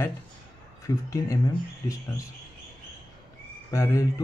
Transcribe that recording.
At 15 mm distance parallel to.